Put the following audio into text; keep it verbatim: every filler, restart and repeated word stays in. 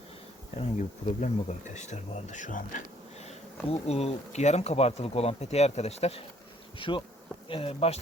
Herhangi bir problem yok arkadaşlar bu arada şu anda. Bu e, yarım kabartılık olan peteği arkadaşlar şu e, baş.